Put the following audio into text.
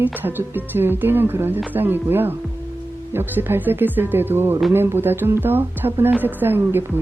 자주빛을 띠는 그런 색상이고요. 역시 발색했을 때도 롬앤보다 좀 더 차분한 색상인 게.